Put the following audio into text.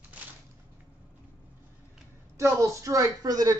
Double strike for the